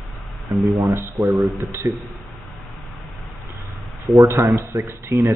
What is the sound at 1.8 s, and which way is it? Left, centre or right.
Speech, right.